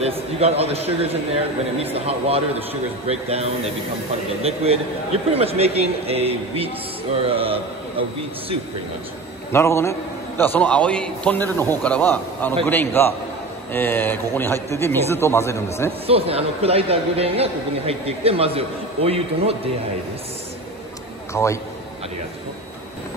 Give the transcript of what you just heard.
This, you got all the sugars in there. When it meets the hot water, the sugars break down. They become part of the liquid. You're pretty much making a wheat or a wheat soup, pretty much. なるほどね。だから、その青いトンネルの方からは、 Grain が、ここに入ってて、水と混ぜるんですね。そうですね。砕いた grain がここに入ってきて、まずお湯との出会いです。かわいい。ありがとう。